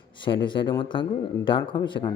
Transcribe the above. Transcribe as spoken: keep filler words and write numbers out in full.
Shadow shadow মতো থাকবে, dark হবে সেখানে।